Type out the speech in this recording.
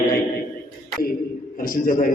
హర్షించదగిన.